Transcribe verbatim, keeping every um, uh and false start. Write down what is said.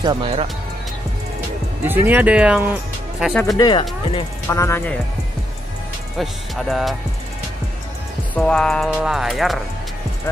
Maera. Di sini ada yang size-nya gede ya, ini panananya ya. Wes, ada soal layar.